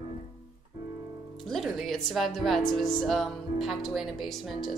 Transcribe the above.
Literally, it survived the rats. It was packed away in a basement.